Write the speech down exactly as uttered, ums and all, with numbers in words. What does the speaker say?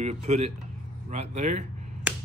We would put it right there.